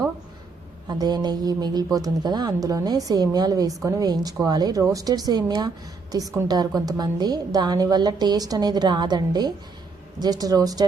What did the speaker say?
అదే నెయ్యి మిగిలిపోతుంది కదా, అందులోనే సేమియాలు వేసుకొని వేయించుకోవాలి. రోస్టెడ్ సేమియా తీసుకుంటారు కొంతమంది, దానివల్ల టేస్ట్ అనేది రాదండి. Just roasted.